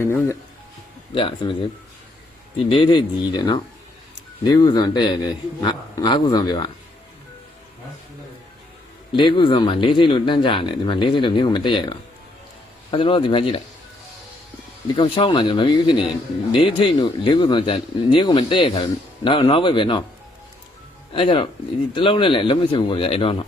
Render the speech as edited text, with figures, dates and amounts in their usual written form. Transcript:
မျိုးပြစမပြေဒီလေးထိပ်ဒီတဲ့နော်လေးခုစုံတက်ရတယ်ငါးခုစုံပြောပါလေးခုစုံမှာလေးထိပ်လို့တန်းကြရတယ်ဒီမှာလေးထိပ်လို့မြင်းကိုမတက်ရပါအဲကျွန်တော်ဒီမှာကြည့်လိုက်ဒီကောင်ရှောင်းလာကျွန်တော်မမီဘူးဖြစ်နေလေးထိပ်လို့လေးခုစုံကြမြင်းကိုမတက်ရတာနောက်နောက်ပဲပဲနော်အဲကြတော့ဒီတလုံးနဲ့လည်းလုံးမဖြစ်ဘူးပေါ့ဗျာအဲ့တော့နော်။